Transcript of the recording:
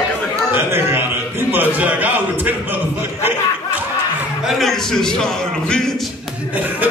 That nigga got he must jack out with that motherfucker. That nigga shit strong in the bitch.